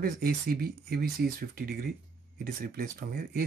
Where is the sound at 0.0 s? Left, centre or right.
Right.